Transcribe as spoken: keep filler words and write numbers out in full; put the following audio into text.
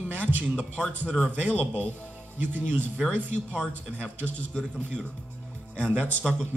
Matching the parts that are available, you can use very few parts and have just as good a computer. And that stuck with me.